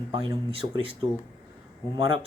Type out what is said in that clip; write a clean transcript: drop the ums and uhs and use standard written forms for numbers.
Panginoong Kristo. Humarap.